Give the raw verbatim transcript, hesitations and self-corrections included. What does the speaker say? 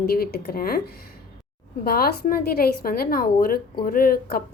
விட்டுக்கிறேன். பாஸ்மதி ரைஸ் வந்து நான் ஒரு ஒரு கப்.